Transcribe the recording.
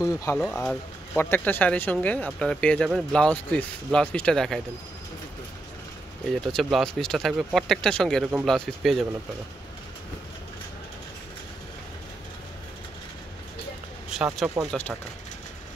খুবই ভালো। আর প্রত্যেকটা শাড়ির সঙ্গে আপনারা পেয়ে যাবেন blouse piece. Blouse পিসটা দেখাই দেন, এই যেটা হচ্ছে ব্লাউজ পিসটা থাকবে, প্রত্যেকটার সঙ্গে এরকম ব্লাউজ পিস পেয়ে যাবেন আপনারা। 750 টাকা।